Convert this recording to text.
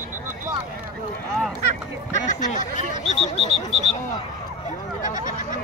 That's it. You're on the outside.